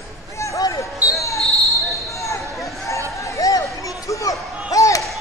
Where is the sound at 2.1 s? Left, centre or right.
Left.